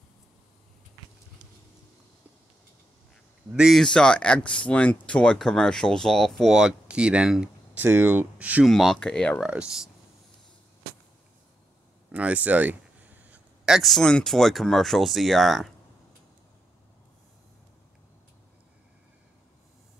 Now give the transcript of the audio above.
These are excellent toy commercials, all for Keaton to Schumacher eras. I say, excellent toy commercials they are.